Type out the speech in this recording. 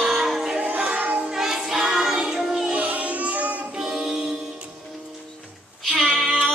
That's how you came to be. How